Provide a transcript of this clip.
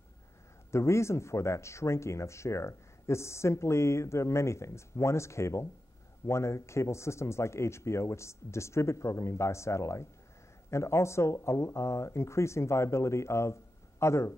The reason for that shrinking of share is simply, there are many things. One is cable. One is cable systems like HBO, which distribute programming by satellite, and also increasing viability of other